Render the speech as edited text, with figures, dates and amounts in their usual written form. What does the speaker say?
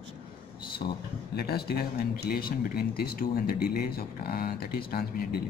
So let us derive a relation between these two and the delays of that is transmission delay.